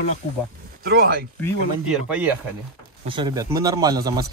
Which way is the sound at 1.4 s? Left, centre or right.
Centre.